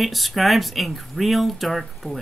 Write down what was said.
Scribes Ink Real Dark Blue.